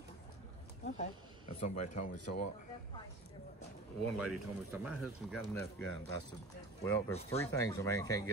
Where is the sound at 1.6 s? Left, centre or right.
Centre.